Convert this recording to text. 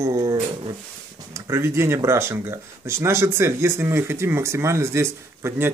Вот, проведения брашинга. Значит, наша цель, если мы хотим максимально здесь поднять